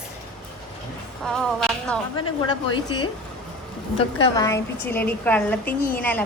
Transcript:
ഓ വന്നോ? അവന്റെ കൂടെ പോയിട്ട് ഇതൊക്കെ വാങ്ങിപ്പിച്ചില്ലടി. വെള്ളത്തിൽ ഈനല്ല.